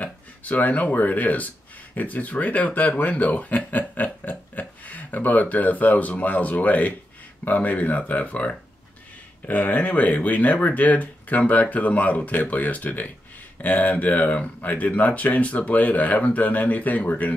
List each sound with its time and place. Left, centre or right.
0.0 s speech: left